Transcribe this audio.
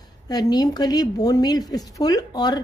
नीम खली, bone meal fistful और